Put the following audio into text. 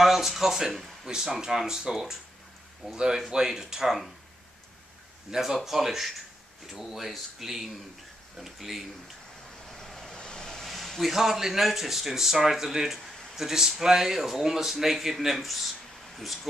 Child's coffin, we sometimes thought, although it weighed a ton. Never polished, it always gleamed and gleamed. We hardly noticed inside the lid the display of almost naked nymphs whose